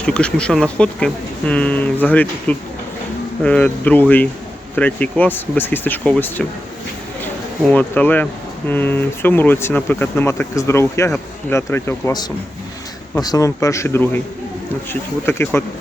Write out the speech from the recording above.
У кишмиша находки. Взагалі тут другий, третій клас без кісточковості. От, але в цьому році, наприклад, нема таких здорових ягод для третього класу. В основному перший, другий. Значить, ось таких от.